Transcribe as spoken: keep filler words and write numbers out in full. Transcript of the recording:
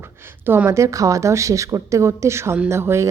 তো আমাদের খাওয়া দাওয়া শেষ করতে করতে সন্ধ্যা হয়ে।